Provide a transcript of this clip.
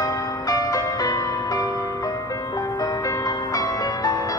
(no speech)